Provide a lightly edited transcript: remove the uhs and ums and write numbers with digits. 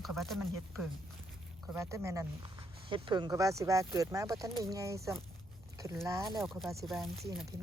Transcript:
ข่อยว่าแต่มันเห็ดเผิ้ง ข่อยว่าแต่แม่นอันเห็ดเผิ้ง ข่อยว่าสิว่าเกิดมาบ่ทันได้ใหญ่ซ้ำ ขึ้นราแล้ว ข่อยว่าสิว่าจั่งซี้นะพี่น้อง